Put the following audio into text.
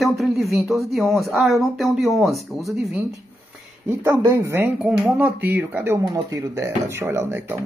Tem um trilho de 20, usa de 11. Ah, eu não tenho um de 11, usa de 20. E também vem com monotiro. Cadê o monotiro dela? Deixa eu olhar onde é que tá o